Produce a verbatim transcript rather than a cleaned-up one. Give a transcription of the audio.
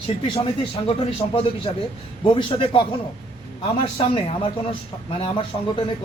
শিল্পী সমিতির সাংগঠনিক সম্পাদক হিসাবে ভবিষ্যতে কখনো আমার সামনে আমার কোনো মানে আমার সংগঠনের।